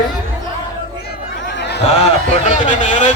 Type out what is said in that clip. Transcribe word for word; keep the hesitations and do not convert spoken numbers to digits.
ಹಾ, ಪ್ರಕೃತಿ ನಿಯಮ ಏನೈತಿ?